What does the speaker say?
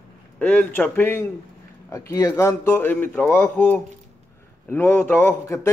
El Chapín, aquí llegando en mi trabajo, el nuevo trabajo que tengo.